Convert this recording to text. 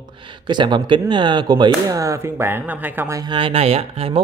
Cái sản phẩm kính của Mỹ phiên bản năm 2022 này á, 21.